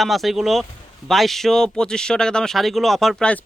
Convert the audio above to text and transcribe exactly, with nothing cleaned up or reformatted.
আছে এগুলো বাইশশো পঁচিশশো টাকা দামের শাড়িগুলো অফার প্রাইস।